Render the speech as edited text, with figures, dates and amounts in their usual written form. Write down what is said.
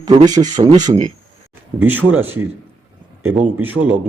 প্রবেশের সঙ্গে সঙ্গে বৃষ রাশির এবং বৃষ লগ্ন।